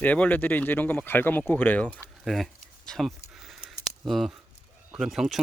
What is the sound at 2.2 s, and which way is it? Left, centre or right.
Speech, centre.